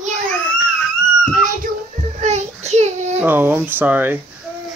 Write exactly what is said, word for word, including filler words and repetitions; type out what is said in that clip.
Yeah, I don't like it. Oh, I'm sorry.